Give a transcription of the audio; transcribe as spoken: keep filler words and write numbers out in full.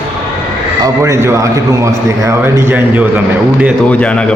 આપણે જો આ કેટલું મસ્ત દેખાય. હવે ડિઝાઇન જો તમે, ઉડે તો જાના કે.